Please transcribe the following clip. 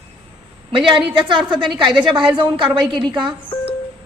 म्हणजे आणि त्याचा अर्थ त्यांनी कायद्याच्या बाहेर जाऊन कारवाई केली का?